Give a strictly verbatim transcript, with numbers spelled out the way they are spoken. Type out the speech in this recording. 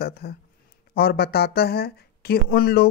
था और बताता है कि उन लोग।